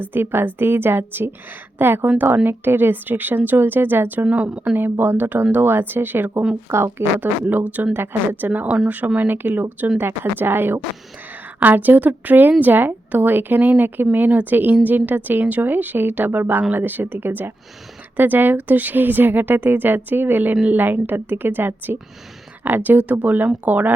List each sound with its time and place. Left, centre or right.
0.0 s a woman's voice: right
2.1 s a woman's voice: right
4.3 s a woman's voice: right
4.8 s a woman's voice: right
6.7 s speech: right
7.2 s a woman's voice: right
7.9 s a woman's voice: right
8.4 s a woman's voice: right
10.0 s a woman's voice: right